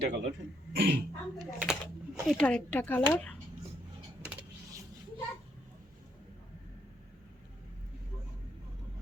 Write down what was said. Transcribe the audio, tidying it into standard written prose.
Colour. এটার একটা colour.